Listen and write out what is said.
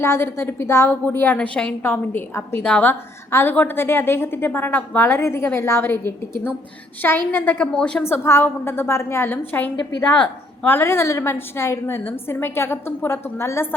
ഇല്ലാതിരുന്ന ഒരു പിതാവ് കൂടിയാണ് ഷൈൻ ടോമിന്റെ ആ പിതാവ്. അതുകൊണ്ട് തന്നെ അദ്ദേഹത്തിന്റെ മരണം വളരെയധികം എല്ലാവരെയും ഞെട്ടിക്കുന്നു. ഷൈൻ എന്തൊക്കെ മോശം സ്വഭാവമുണ്ടെന്ന് പറഞ്ഞാലും ഷൈന്റെ പിതാവ് വളരെ നല്ലൊരു മനുഷ്യനായിരുന്നു എന്നും സിനിമയ്ക്കകത്തും പുറത്തും നല്ല